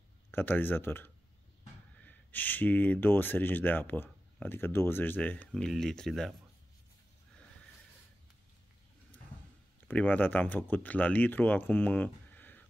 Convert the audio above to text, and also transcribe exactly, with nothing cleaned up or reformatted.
Catalizator. Și două seringi de apă, adică douăzeci de mililitri de apă. Prima dată am făcut la litru, acum.